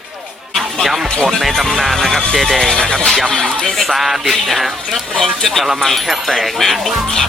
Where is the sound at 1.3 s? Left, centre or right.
Centre.